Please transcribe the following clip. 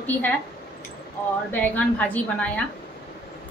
रोटी है और बैगन भाजी बनाया।